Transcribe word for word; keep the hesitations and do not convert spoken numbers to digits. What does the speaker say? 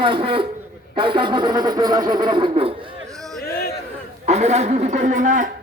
আছে, কালকে আপনাদের মধ্যে কেউ আসে করে থাকবো। আমি রাজনীতি করি না।